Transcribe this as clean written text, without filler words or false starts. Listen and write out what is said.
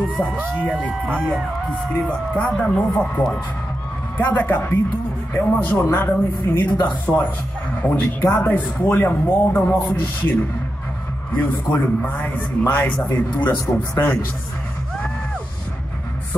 Ousadia e alegria que escreva cada novo acorde. Cada capítulo é uma jornada no infinito da sorte, onde cada escolha molda o nosso destino. E eu escolho mais e mais aventuras constantes.